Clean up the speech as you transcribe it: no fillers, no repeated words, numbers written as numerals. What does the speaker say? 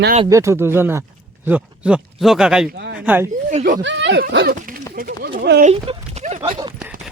ના જ બેઠું તું, જો ના, જો જો જો કાકા આવ્યું. હાય.